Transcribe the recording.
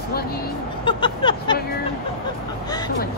Sluggy, Swigger. Like.